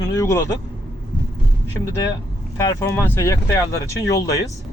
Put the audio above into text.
Uyguladık. Şimdi de performans ve yakıt ayarları için yoldayız.